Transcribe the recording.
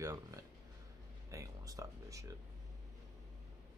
Government. They ain't want to stop this shit.